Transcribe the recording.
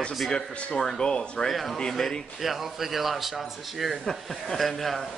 Those will be good for scoring goals, right? Yeah, from D Mitty? Yeah, hopefully get a lot of shots this year and.